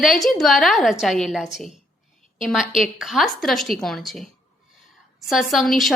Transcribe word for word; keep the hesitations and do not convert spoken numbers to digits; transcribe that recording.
મીરાઈજી દ્વારા રચાયેલા છે. એમાં એક ખાસ દ્રષ્ટિકોણ છે. સત્સંગની.